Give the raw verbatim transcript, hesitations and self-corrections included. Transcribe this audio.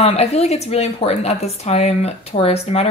Um, I feel like it's really important at this time, Taurus, no matter